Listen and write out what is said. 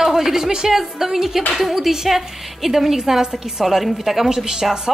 Chodziliśmy się z Dominikiem po tym Udisie i Dominik znalazł taki solar i mówi tak, a może byś chciała